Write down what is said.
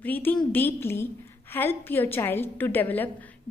Breathing deeply help your child to develop